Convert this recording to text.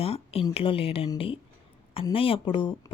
ఇంట్లో లేడండి. అన్నయ్య అప్పుడు.